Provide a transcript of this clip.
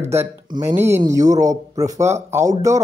That many in Europe prefer outdoor.